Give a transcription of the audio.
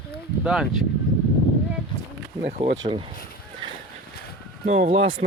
Данчик. Не хоче. Ну, власне.